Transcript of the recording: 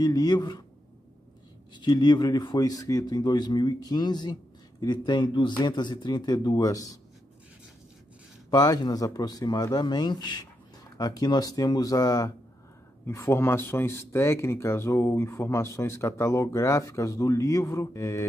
Livro. Este livro ele foi escrito em 2015, ele tem 232 páginas aproximadamente. Aqui nós temos a informações técnicas ou informações catalográficas do livro.